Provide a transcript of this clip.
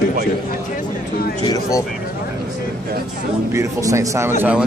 Beautiful, beautiful St. Simon's Island.